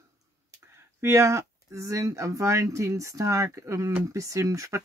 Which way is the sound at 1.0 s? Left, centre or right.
Right.